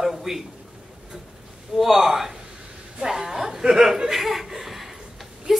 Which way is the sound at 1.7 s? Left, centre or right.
Centre.